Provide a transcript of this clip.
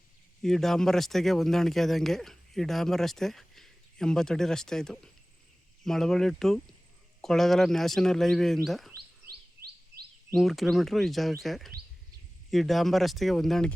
ಈ ಡಾಂಬರ್ ರಸ್ತೆಗೆ ಹೊಂದಾಣಿಕೆ ಆದಂಗೆ ಈ ಡಾಂಬರ್ ರಸ್ತೆ 80 ಅಡಿ ರಸ್ತೆ ಇದು. Malavalli to Kollegal national ಹೈವೇಯಿಂದ 3 kilometre ಈ ಜಾಗಕ್ಕೆ. ಈ ಡಾಂಬರ್ ರಸ್ತೆಗೆ ಹೊಂದಾಣಿಕೆ.